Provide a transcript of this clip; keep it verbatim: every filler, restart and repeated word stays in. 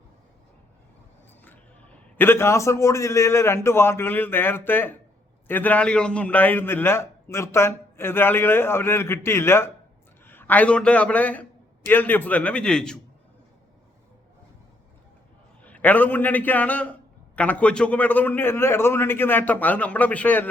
ഇത് കാസർഗോഡ് ജില്ലയിലെ രണ്ട് വാർഡുകളിൽ നേരത്തെ എതിരാളികളൊന്നും ഉണ്ടായിരുന്നില്ല, നിർത്താൻ എതിരാളികൾ അവരെ കിട്ടിയില്ല. ആയതുകൊണ്ട് അവിടെ L D F തന്നെ വിജയിച്ചു. ഇടതു മുന്നണിക്കാണ് കണക്ക് വെച്ച് നോക്കുമ്പോൾ ഇടതു മുന്നണി ഇടതു മുന്നണിക്ക് നേട്ടം. അത് നമ്മുടെ വിഷയമല്ല.